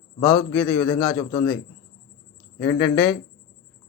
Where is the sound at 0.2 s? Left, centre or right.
Centre.